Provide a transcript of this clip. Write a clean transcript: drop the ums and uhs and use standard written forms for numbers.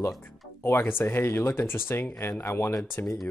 Look. Or I could say, hey, you looked interesting and I wanted to meet you.